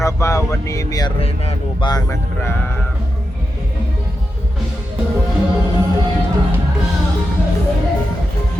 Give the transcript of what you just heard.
ครับว่าวันนี้มีอะไรน่าดูบ้างนะครับ